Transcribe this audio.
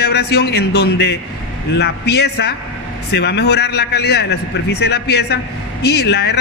Abrasión en donde la pieza se va a mejorar la calidad de la superficie de la pieza y la